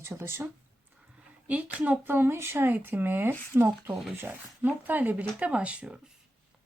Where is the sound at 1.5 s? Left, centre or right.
Centre.